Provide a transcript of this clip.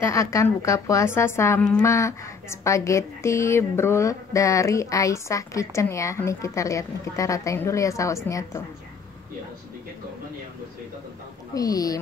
Kita akan buka puasa sama spaghetti brul dari Aisyah Kitchen ya. Nih kita lihat nih, kita ratain dulu ya sausnya tuh. Wih,